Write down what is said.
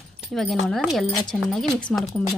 ಇವಾಗ ಏನು ಮಾಡೋಣ, ಎಲ್ಲ ಚೆನ್ನಾಗಿ ಮಿಕ್ಸ್ ಮಾಡ್ಕೊಂಬಿಡೋಣ.